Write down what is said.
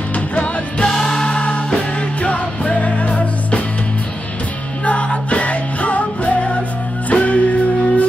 'Cause nothing compares, nothing compares to you.